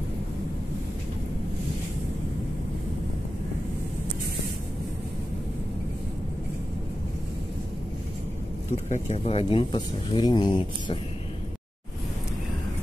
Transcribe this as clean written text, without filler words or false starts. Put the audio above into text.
Тут хотя бы один пассажир имеется.